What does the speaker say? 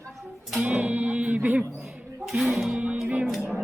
비빔 비빔.